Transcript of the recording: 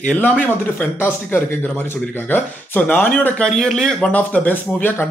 எல்லாமே வந்துட்டு ஃபென்டாஸ்டிக்கா இருக்குங்கிற மாதிரி சொல்லியிருக்காங்க. So நானியோட கரியர்லேயே one of the best மூவியா.